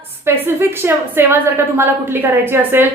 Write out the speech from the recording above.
Specific सेवा जर का तुम्हाला कुठली करायची असेल.